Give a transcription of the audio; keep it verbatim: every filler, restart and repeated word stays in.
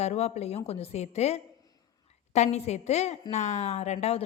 கருவேப்பிலையும் கொஞ்சம் சேர்த்து தண்ணி சேர்த்து நான் ரெண்டாவது.